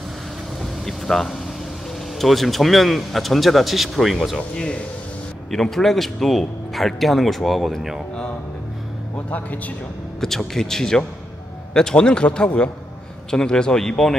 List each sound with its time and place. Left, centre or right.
0.6 s vehicle: centre
2.1 s speech: centre
9.3 s speech: left
10.2 s a man's voice: centre